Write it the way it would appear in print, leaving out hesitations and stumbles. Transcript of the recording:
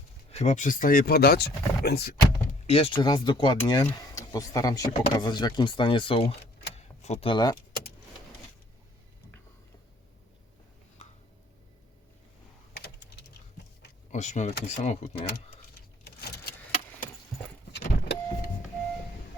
Chyba przestaje padać, więc jeszcze raz dokładnie postaram się pokazać, w jakim stanie są fotele. Ośmioletni samochód, nie?